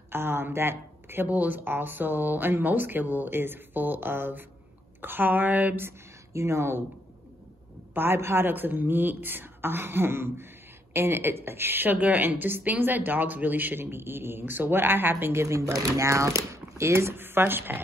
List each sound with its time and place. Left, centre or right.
0.1 s a woman's voice: right
5.8 s a woman's voice: right
7.9 s a woman's voice: right
15.4 s speech: right